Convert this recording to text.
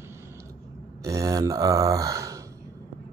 And